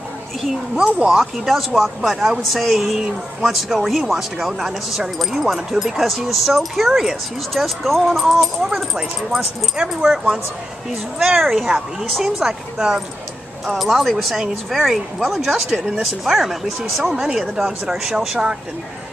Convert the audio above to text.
He will walk, he does walk, but I would say he wants to go where he wants to go, not necessarily where you want him to, because he is so curious. He's just going all over the place. He wants to be everywhere at once. He's very happy. He seems like, Lolly was saying, he's very well adjusted in this environment. We see so many of the dogs that are shell-shocked and